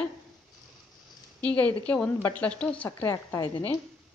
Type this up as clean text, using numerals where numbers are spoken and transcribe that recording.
ಈಗ ಇದಕ್ಕೆ ಒಂದು ಬಟ್ಲಷ್ಟು ಸಕ್ಕರೆ ಹಾಕ್ತಾಯಿದ್ದೀನಿ.